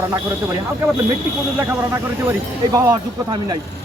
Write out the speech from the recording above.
না করতে পারি, হালকা পাতলা মেট্রিক পর্যন্ত লেখাপড়া না করতে পারি, এই বাবা হওয়ার যোগ্যতা আমি নাই।